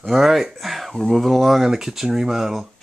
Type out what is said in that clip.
All right, we're moving along on the kitchen remodel.